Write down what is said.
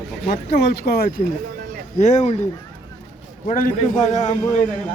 మొత్తం వలుచుకోవాల్సింది ఏముండి గొడవలు బాగా.